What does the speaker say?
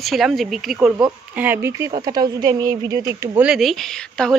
ছিলাম যে বিক্রি করব। হ্যাঁ, বিক্রির কথাটাও যদি আমি এই ভিডিওতে একটু বলে দিই তাহলে।